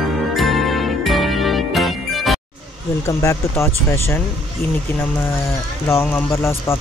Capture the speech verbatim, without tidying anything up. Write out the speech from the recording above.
Welcome back to Taj Fashion. இன்றைக்கி நம்ம long umbrellas பார்க்க.